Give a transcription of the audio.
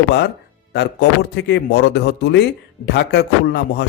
তার কবর থেকে মরদেহ তুলে ঢাকা খুলনা।